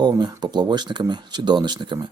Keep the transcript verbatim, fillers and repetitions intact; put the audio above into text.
Поплавочниками чи донечниками.